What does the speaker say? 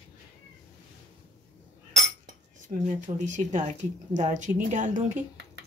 इसमें मैं थोड़ी सी दालचीनी डाल दूंगी।